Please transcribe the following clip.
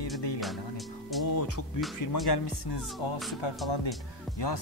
Değil yani. Hani o çok büyük firma gelmişsiniz, aa süper falan değil. Ya.